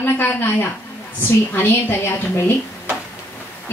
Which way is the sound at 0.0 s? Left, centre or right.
Left.